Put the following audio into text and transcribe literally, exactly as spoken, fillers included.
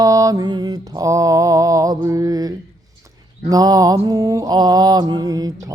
아미타불, 나무 아미타.